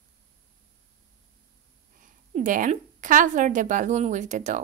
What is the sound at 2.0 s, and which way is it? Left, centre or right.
A woman's voice, right.